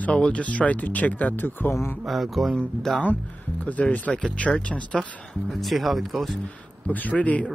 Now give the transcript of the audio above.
So I will just try to check that Tukcom going down, because there is like a church and stuff. Let's see how it goes. Looks really,